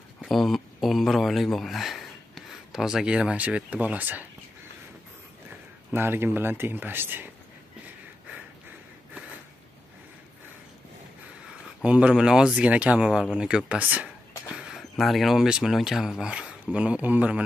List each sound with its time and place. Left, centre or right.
0.2 s speech: centre; by 4.3 s right
5.9 s speech: right
11.6 s speech: centre
14.5 s a sound: centre
15.0 s speech: centre